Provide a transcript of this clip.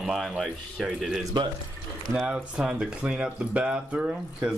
Mine like he did his. But now it's time to clean up the bathroom because